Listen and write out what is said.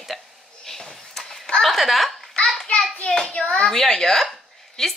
Pantada. Oui, un yop.